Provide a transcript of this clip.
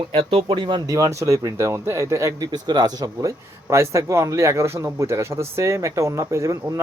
এত পরিমাণ ডিমান্ড ছিল এই প্রিন্টের মধ্যে। এটা এক দুই পিস করে আছে সবগুলোই। প্রাইস থাকবে অনলি 1190 টাকা। সাথে সেম একটা ওড়না পেয়ে যাবেন। ওড়না।